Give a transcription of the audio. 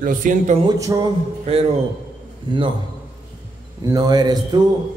Lo siento mucho, pero no. No eres tú.